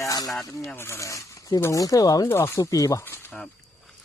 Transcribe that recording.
อาลาดเมียผมก็ได้ ที่บอกมันเคยว่ามันจะออกสู่ปีบ่ ครับ